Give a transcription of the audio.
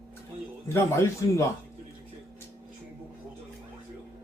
일단 맛있습니다.